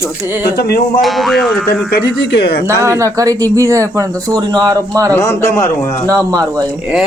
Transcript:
તો તમે એવું મારું બધું તમે કરી હતી કે ના ના, કરી હતી બીજે, પણ ચોરીનો આરોપ મારો. નામ તમારું, હા. નામ મારું આવ્યું.